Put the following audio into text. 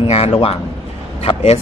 งานระหว่าง Tab S